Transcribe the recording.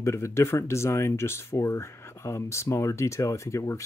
Bit of a different design just for smaller detail. I think it works.